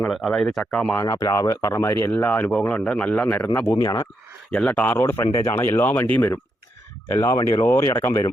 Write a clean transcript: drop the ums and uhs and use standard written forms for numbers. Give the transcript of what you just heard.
അതായത് ചക്ക, മാങ്ങ, പ്ലാവ് പറഞ്ഞ മാതിരി എല്ലാ അനുഭവങ്ങളും ഉണ്ട്. നല്ല നിരന്ന ഭൂമിയാണ്. എല്ലാ ടാർ റോഡ് ഫ്രണ്ടേജാണ്. എല്ലാ വണ്ടിയും വരും. എല്ലാ വണ്ടിയും ലോറി അടക്കം വരും.